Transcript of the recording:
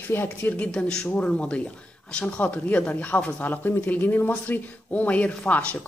فيها كتير جدا الشهور الماضية، عشان خاطر يقدر يحافظ على قيمة الجنيه المصري وما يرفعش.